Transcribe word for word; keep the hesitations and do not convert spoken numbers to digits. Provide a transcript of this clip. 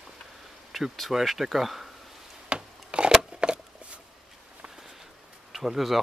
Typ zwei Stecker. Tolle Sache.